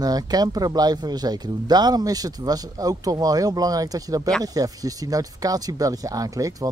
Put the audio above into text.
Camperen blijven we zeker doen. Daarom was het ook toch wel heel belangrijk dat je dat belletje eventjes, die notificatiebelletje aanklikt. Want